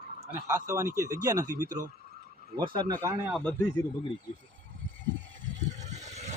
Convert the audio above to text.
અને હાસવાની ક્યાંય જગ્યા નથી મિત્રો. વરસાદના કારણે આ બધી જીરું બગડી ગયું છે.